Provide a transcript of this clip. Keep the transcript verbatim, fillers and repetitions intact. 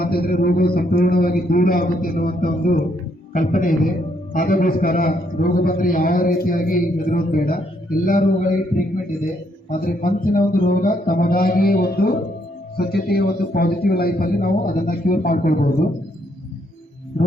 ಅಂತಂದ್ರೆ ರೋಗವು ಸಂಪೂರ್ಣವಾಗಿ ದೂರ ಆಗುತ್ತೆ ಅನ್ನುವಂಥ ಒಂದು ಕಲ್ಪನೆ ಇದೆ. ಅದಕ್ಕೋಸ್ಕರ ರೋಗ ಬಂದರೆ ಯಾವ ರೀತಿಯಾಗಿ ಹೆದರೋದು ಬೇಡ. ಎಲ್ಲ ರೋಗಗಳಿಗೆ ಟ್ರೀಟ್ಮೆಂಟ್ ಇದೆ. ಆದರೆ ಮನಸ್ಸಿನ ಒಂದು ರೋಗ ತಮಗಾಗಿಯೇ ಒಂದು ಸ್ವಚ್ಛತೆಯ ಒಂದು ಪಾಸಿಟಿವ್ ಲೈಫಲ್ಲಿ ನಾವು ಅದನ್ನು ಕ್ಯೂರ್ ಮಾಡ್ಕೊಳ್ಬೋದು.